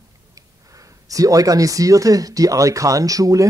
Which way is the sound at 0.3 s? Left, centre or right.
Right.